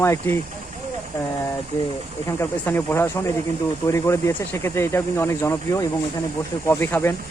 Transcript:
একটি যে এখানকার স্থানীয় প্রশাসন এটি কিন্তু তৈরি করে দিয়েছে, সেক্ষেত্রে এটাও কিন্তু অনেক জনপ্রিয় এবং এখানে বসে কফি খাবেন।